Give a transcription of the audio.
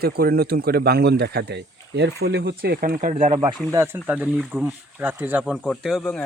করে নতুন করে ভাঙ্গন দেখা দেয়। এর ফলে হচ্ছে এখানকার যারা বাসিন্দা আছেন তাদের নির্ঘুম রাত্রি যাপন করতে হয় এবং।